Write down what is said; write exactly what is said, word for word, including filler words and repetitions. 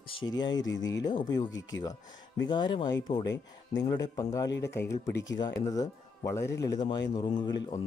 ശരിയായ രീതിയിൽ ഉപയോഗിക്കുക. വികാരവായ്പോടെ നിങ്ങളുടെ പങ്കാളിയുടെ കൈകൾ പിടിക്കുക എന്നത് വളരെ ലളിതമായ നുറുങ്ങുകളിൽ ഒന്ന്.